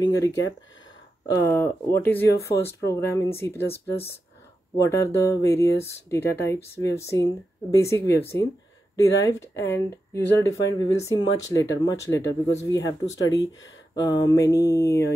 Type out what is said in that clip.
A recap. What is your first program in C++? What are the various data types we have seen? Basic we have seen. Derived and user defined we will see much later, because we have to study many.